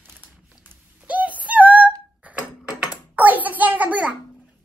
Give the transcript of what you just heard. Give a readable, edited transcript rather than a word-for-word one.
И все. Ой, совсем забыла.